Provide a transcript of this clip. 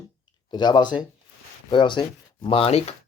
તો જવાબ આવશે, કયો આવશે? માણિક.